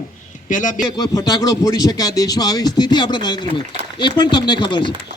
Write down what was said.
પહેલા બે કોઈ ફટાકડો ફોડી શકે આ દેશમાં, આવી સ્થિતિ આપણે નરેન્દ્રભાઈ, એ પણ તમને ખબર છે.